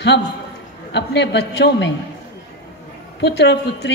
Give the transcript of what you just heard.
हम अपने बच्चों में पुत्र और पुत्री।